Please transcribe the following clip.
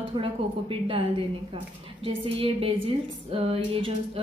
थोड़ा कोकोपीट डाल देने का। जैसे ये बेजिल्स, ये जो